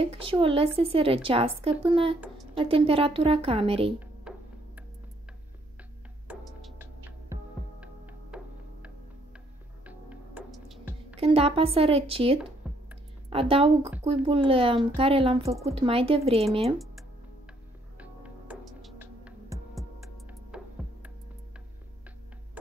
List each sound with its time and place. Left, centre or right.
0.0 s a woman's voice: centre
2.1 s speech: centre
2.5 s a woman's voice: centre
4.3 s music: centre
6.2 s music: centre
9.8 s music: centre
11.1 s a woman's voice: centre
12.6 s music: centre
13.3 s a woman's voice: centre
17.9 s music: centre